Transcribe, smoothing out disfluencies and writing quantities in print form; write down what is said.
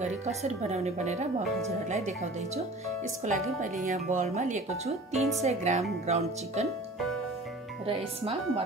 गरी कसरी बनाउने भनेर म हजुरहरूलाई देखाउँदैछु। यसको लागि मैले यहाँ बलमा लिएको छु 300 ग्राम ग्राउन्ड चिकन र यसमा म।